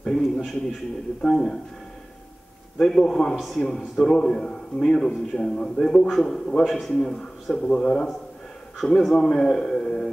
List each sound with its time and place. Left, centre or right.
0.0 s a sound: centre
1.2 s a man's voice: centre
2.8 s a man's voice: centre
3.3 s a man's voice: centre
3.6 s a man's voice: centre
7.6 s a man's voice: centre
8.7 s a man's voice: centre